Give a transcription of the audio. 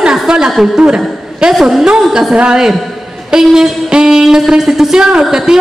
Una sola cultura. Eso nunca se va a ver. En nuestra institución educativa.